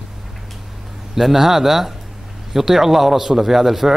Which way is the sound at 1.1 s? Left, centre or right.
Centre.